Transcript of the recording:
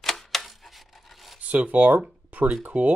So far, pretty cool.